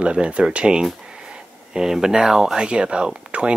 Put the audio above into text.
11 and 13. But now I get about 20.